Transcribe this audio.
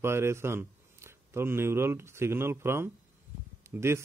तो neural signal from this.